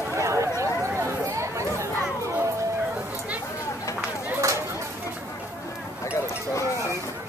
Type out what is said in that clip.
I got a shark suit.